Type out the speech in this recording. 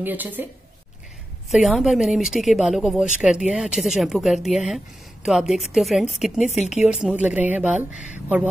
अच्छे से। तो यहाँ पर मैंने मिष्टी के बालों को वॉश कर दिया है, अच्छे से शैम्पू कर दिया है। तो आप देख सकते हो फ्रेंड्स कितने सिल्की और स्मूथ लग रहे हैं बाल और बहुत।